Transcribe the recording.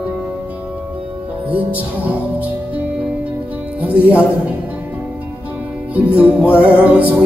We talked of the other new worlds.